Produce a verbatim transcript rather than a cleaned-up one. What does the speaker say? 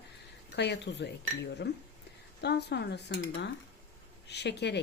Kaya tuzu ekliyorum. Daha sonrasında şeker.